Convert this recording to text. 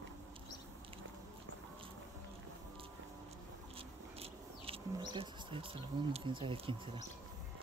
Una casa está hasta el fondo, quién sabe quién será.